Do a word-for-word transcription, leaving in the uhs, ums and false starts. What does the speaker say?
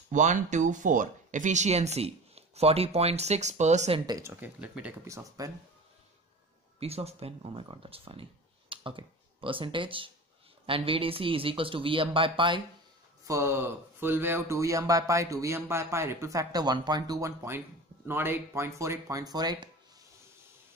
One two four. Efficiency forty point six percentage. Okay, let me take a piece of pen. Piece of pen. Oh my god, that's funny. Okay, percentage, and V D C is equals to V M by pi. For full wave, two V M by pi, two V M by pi, ripple factor one point two one, point zero eight, point four eight, point four eight.